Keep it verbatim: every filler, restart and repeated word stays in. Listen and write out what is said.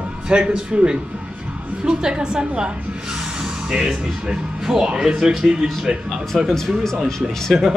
Falcon's Fury. Fluch der Cassandra. Der ist nicht schlecht. Boah. Der ist wirklich nicht schlecht. Ah, Falcon's Fury ist auch nicht schlecht.